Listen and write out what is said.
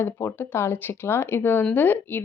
இது போட்டு தாளிச்சிக்கலாம். இது வந்து.